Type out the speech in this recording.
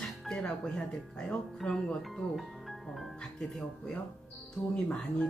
잣대라고 해야 될까요? 그런 것도 갖게 되었고요. 도움이 많이.